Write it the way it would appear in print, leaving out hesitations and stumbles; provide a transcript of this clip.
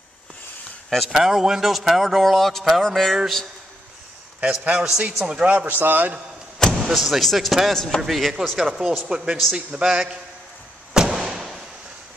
Has power windows, power door locks, power mirrors, has power seats on the driver's side. This is a 6-passenger vehicle. It's got a full split bench seat in the back.